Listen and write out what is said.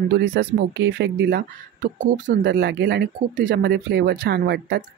तंदुरीचा smoky effect दिला तो खूप सुंदर लागेल आणि खूप त्याच्यामध्ये फ्लेवर छान वाटतात.